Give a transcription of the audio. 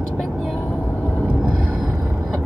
Ich bin ja.